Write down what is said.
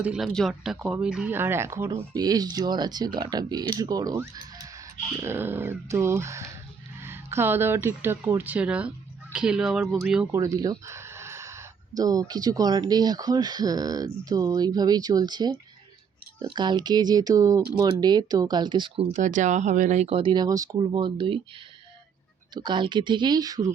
দেখলাম জ্বরটা কমেনি, আর এখনও বেশ জ্বর আছে, গাটা বেশ গরম। তো খাওয়া দাওয়া ঠিকঠাক করছে না, খেলো আবার বমিও করে দিল। তো কিছু করার নেই এখন, তো এইভাবেই চলছে। তো কালকে যেহেতু মন্ডে, তো কালকে স্কুল তো আর যাওয়া হবে না, এই কদিন এখন স্কুল বন্ধই, তো কালকে থেকেই শুরু।